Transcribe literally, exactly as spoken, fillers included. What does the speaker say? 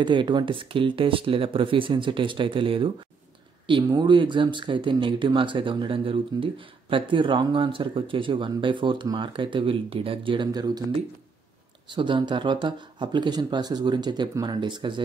అయితే ఎటువంటి skill test లేదా ప్రొఫిషియన్సీ టెస్ట్ అయితే లేదు. ఈ మూడు ఎగ్జామ్స్కి అయితే నెగిటివ్ మార్క్స్ అయితే ఉండడం జరుగుతుంది. ప్రతి రాంగ్ ఆన్సర్కి వచ్చేసి one by fourth mark అయితే వీళ్ళు డిడక్ట్ చేయడం జరుగుతుంది. సో దాని తర్వాత అప్లికేషన్ ప్రాసెస్ గురించి అయితే మనం డిస్కస్.